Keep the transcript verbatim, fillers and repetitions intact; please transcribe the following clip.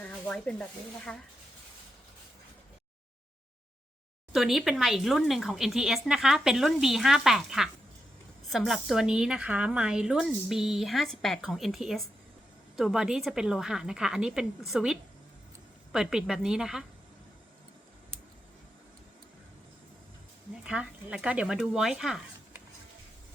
ไว้เป็นแบบนี้นะคะ ตัวนี้เป็นไมค์อีกรุ่นหนึ่งของ เอ็น ที เอส นะคะ เป็นรุ่น บี ห้าแปด ค่ะ สำหรับตัวนี้นะคะไมค์รุ่น บี ห้าสิบแปด ของ เอ็น ที เอส ตัว body จะเป็นโลหะนะคะ อันนี้เป็นสวิตช์ เปิดปิดแบบนี้นะคะ นะคะ แล้วก็เดี๋ยวมาดู voice ค่ะ